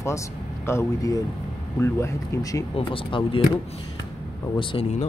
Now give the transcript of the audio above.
Face قهوي ديالو، كل واحد كيمشي en face قهوي ديالو. هو سالينا.